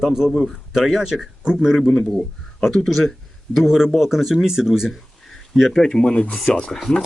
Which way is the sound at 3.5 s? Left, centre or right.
Centre.